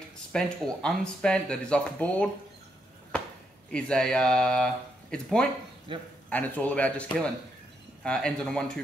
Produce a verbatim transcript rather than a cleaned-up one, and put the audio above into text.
Spent or unspent that is off the board is a uh, it's a point. Yep. And it's all about just killing. Uh, ends on a one two.